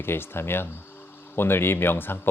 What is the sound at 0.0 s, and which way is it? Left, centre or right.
Speech, left.